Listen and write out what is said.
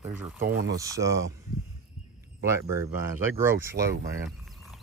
These are thornless blackberry vines. They grow slow, man.